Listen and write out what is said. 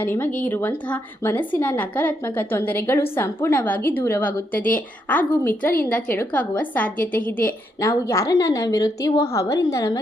ನಿಮಗೆ ಇರುವಂತಹ ಮನಸ್ಸಿನ ನಕಾರಾತ್ಮಕ ತೊಂದರೆಗಳು ಸಂಪೂರ್ಣವಾಗಿ ದೂರವಾಗುತ್ತದೆ ಹಾಗೂ ಮಿತ್ರರಿಂದ ಕೆಡುಕಾಗುವ ಸಾಧ್ಯತೆ ಇದೆ. ನಾವು ಯಾರನ್ನ ನಂಬಿರುತ್ತೀವೋ ಅವರಿಂದ ನಮಗೆ.